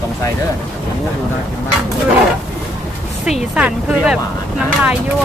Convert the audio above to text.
ต้องใส่เด้อนะครับโอ้ดูน่ากินมาก ดูดิ สีสันคือแบบน้ำลายยั่ว